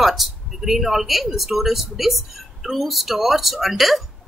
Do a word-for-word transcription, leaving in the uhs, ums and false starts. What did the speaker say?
The green algae, the storage food is true starch and.